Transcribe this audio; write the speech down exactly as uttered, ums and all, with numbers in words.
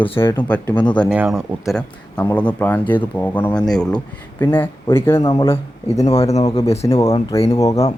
തീർച്ചയായിട്ടും പറ്റുമെന്ന് തന്നെയാണ് ഉത്തരം. നമ്മളൊന്ന് പ്ലാൻ ചെയ്ത് പോകണമെന്നേ ഉള്ളൂ. പിന്നെ ഒരിക്കലും നമ്മൾ ഇതിന് പകരം നമുക്ക് ബസ്സിന് പോകാം, ട്രെയിനിന് പോകാം.